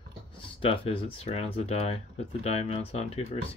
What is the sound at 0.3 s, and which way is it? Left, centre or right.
Speech, left.